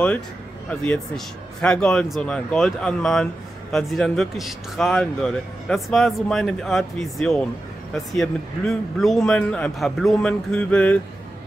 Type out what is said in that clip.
Also jetzt nicht vergolden, sondern Gold anmalen, weil sie dann wirklich strahlen würde. Das war so meine Art Vision, dass hier mit Blumen, ein paar Blumenkübel.